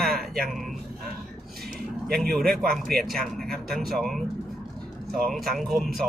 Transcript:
ยังอยู่ด้วยความเกลียดชังนะครับ ทั้งสองสังคมส